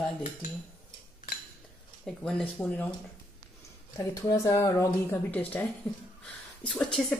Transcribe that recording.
डाल देती हूँ, एक 1 स्पून अराउंड, ताकि थोड़ा सा रॉ घी का भी टेस्ट आए। इसको अच्छे से।